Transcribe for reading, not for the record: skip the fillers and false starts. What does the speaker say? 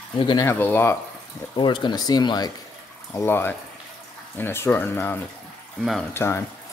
You're going to have a lot, or it's going to seem like a lot in a short amount of time.